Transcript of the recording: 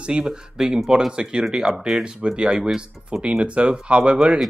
Receive the important security updates with the iOS 14 itself. However, it